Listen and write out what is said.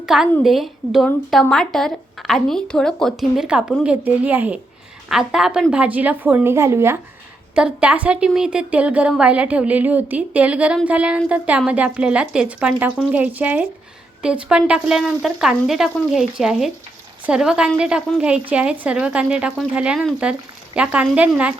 कांदे, 2 टमाटर आणि थोडं कोथिंबीर कापून घेतलेली आहे. आता आपण भाजीला फोडणी घालूया. तर त्यासाठी मी इथे तेल गरम व्हायला ठेवलेली होती. तेल गरम झाल्यानंतर त्यामध्ये आपल्याला तेजपान टाकून घ्यायचे आहेत. तेजपान टाकल्यानंतर कांदे टाकून घ्यायचे आहेत. सर्व कांदे टाकून घ्यायचे आहेत. सर्व कांदे टाकून झाल्यानंतर या कांद्यांना